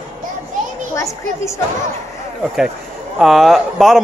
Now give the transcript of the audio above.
Less creepy snowman. Okay. Bottom.